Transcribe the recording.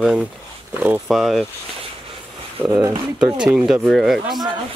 The 05, 13 WRX.